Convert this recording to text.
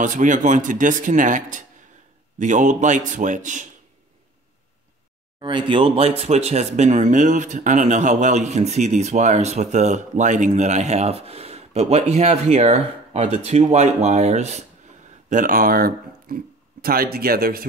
So we are going to disconnect the old light switch. Alright, the old light switch has been removed. I don't know how well you can see these wires with the lighting that I have, but what you have here are the two white wires that are tied together.